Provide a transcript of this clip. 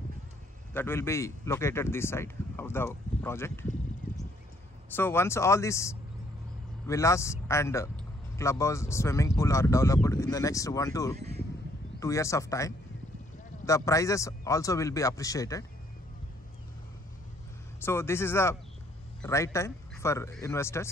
That will be located this side of the project. So once all these villas and clubhouse, swimming pool are developed in the next 1 to 2 years of time, the prices also will be appreciated. So this is the right time for investors.